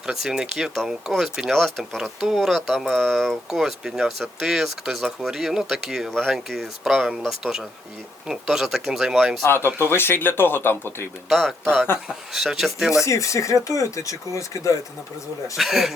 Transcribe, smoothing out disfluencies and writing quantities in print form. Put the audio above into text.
Працівників, там у когось піднялась температура, там у когось піднявся тиск, хтось захворів. Ну, такі легенькі справи у нас теж є. Ну, теж таким займаємося. А, тобто ви ще й для того там потрібні. Так. Ще в частинах. І всіх рятуєте чи когось кидаєте на призволяще?